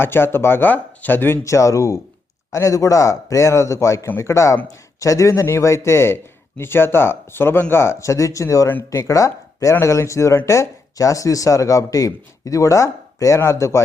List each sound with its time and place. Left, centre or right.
0.0 s speech: left